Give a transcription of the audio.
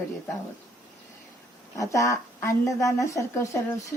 करीत आहोत. आता अन्नदानासारखं सर्वश्रेष्ठ.